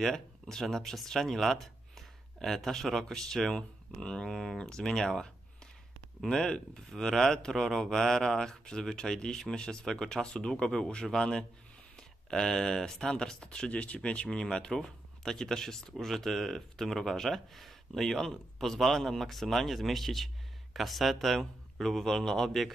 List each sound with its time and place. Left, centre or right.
0.0 s speech: centre
6.3 s speech: centre
14.7 s speech: centre